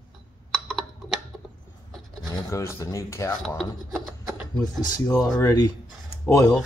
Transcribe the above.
And here goes the new cap on. With the seal already oiled.